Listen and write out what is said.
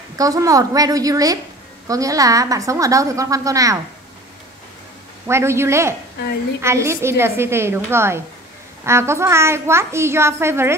Câu số 1, where do you live? Có nghĩa là bạn sống ở đâu thì con khoan câu nào? Where do you live? I live in the city, đúng rồi. À, câu số 2, what is your favorite